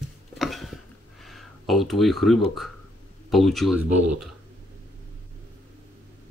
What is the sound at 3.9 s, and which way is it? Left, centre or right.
Speech, right.